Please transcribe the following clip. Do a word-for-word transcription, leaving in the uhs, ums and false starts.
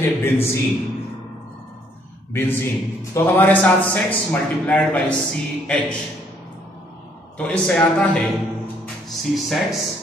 हैं benzene. Benzene तो हमारे साथ six multiplied by C H, तो इससे आता है सी सिक्स।